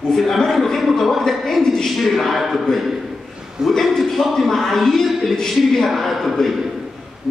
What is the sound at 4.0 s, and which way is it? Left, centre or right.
A man's voice, centre.